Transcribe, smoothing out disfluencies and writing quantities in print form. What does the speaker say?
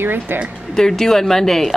Right there. They're due on Monday.